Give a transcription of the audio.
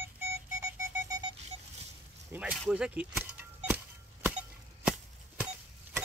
Tem mais coisa aqui.